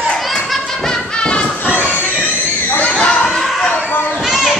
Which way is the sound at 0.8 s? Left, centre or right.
Centre.